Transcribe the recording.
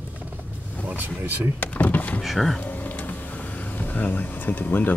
Want some AC? Sure. I like the tinted windows.